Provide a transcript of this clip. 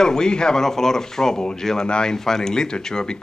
We have an awful lot of trouble, Jill and I, in finding literature.